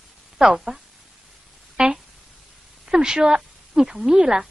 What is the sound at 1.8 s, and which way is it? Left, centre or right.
Speech, right.